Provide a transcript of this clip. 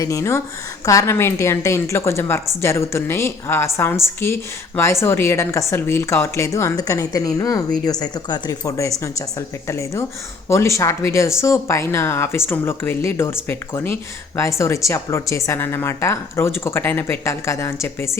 నేను కారణం ఏంటి అంటే ఇంట్లో కొంచెం వర్క్స్ జరుగుతున్నాయి. ఆ సౌండ్స్కి వాయిస్ ఓవర్ ఇవ్వడానికి అస్సలు వీలు కావట్లేదు. అందుకనైతే నేను వీడియోస్ అయితే ఒక 3-4 డేస్ నుంచి అస్సలు పెట్టలేదు. Only short videos పైన ఆఫీస్ రూమ్లోకి వెళ్ళి డోర్స్ పెట్టుకొని వాయిస్ ఓవర్ ఇచ్చి అప్లోడ్ చేశాను అన్నమాట. రోజుకొకటైనా పెట్టాలి కదా అని చెప్పేసి.